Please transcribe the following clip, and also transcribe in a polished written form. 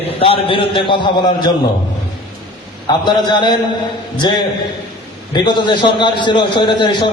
তার বিরুদ্ধে কথা বলার জন্য। আপনারা জানেন যে বিগত যে সরকার ছিল, স্বৈরাচারী সরকার।